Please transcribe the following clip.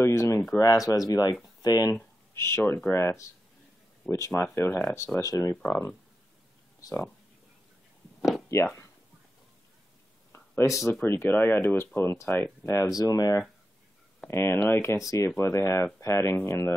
Use them in grass, but it has to be like thin, short grass, which my field has, so that shouldn't be a problem. So, yeah. Laces look pretty good. All you gotta do is pull them tight. They have ZoomAir, and I know you can't see it, but they have padding in the